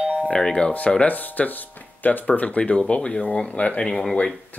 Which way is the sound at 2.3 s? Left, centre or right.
Left.